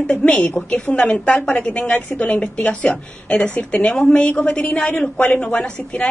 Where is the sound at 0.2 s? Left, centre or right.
Left.